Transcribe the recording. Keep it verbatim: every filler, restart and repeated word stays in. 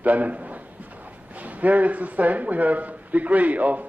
Dynamics. Here it's the same. We have degree of